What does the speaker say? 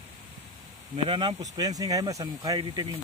मेरा नाम पुष्पेंद्र सिंह है, मैं सन्मुखा एग्रीटेक।